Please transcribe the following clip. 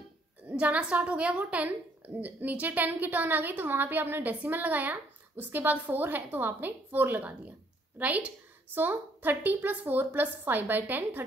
जाना स्टार्ट हो गया वो 10, नीचे 10 की टर्न आ गई तो वहां पे आपने डेसिमल लगाया, उसके बाद 4 है तो आपने 4 लगा दिया, right. So 30 plus 4 plus 5 by 10,